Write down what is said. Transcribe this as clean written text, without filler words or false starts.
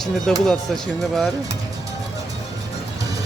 Şimdi double atsa şimdi bari.